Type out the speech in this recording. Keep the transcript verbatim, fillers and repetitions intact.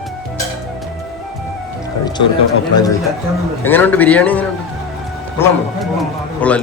കഴിച്ചവർക്ക് അഭിപ്രായം ചോദിക്കാം. എങ്ങനെയുണ്ട് ബിരിയാണി? എങ്ങനെയുണ്ട്? കൊള്ളാമോ? കൊള്ളാം.